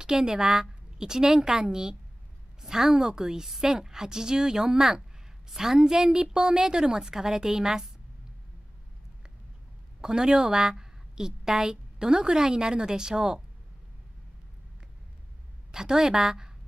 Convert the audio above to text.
県では1年間に3億1084万3000立方メートルも使われています。この量は一体どのくらいになるのでしょう。例えば、